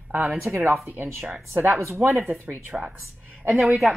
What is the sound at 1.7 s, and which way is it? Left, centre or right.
Speech, right.